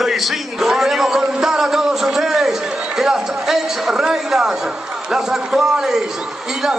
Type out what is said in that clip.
Queremos contar a todos ustedes que las ex reinas, las actuales y las